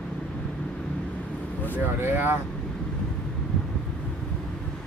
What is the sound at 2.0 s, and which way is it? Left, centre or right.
Speech, right.